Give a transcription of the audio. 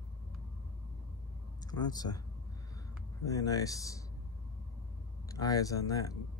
That's a really nice eyes on that.